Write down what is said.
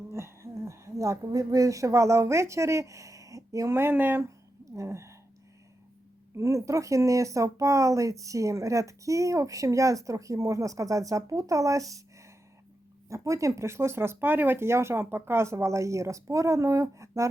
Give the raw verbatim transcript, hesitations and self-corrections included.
Як, ви- вишивала ввечері, і в мене е, н- трохи не совпали ці рядки. В общем, я трохи, можна сказати, запуталась. А потім прийшлось розпарювати. Я вже вам показувала її розпорану. На.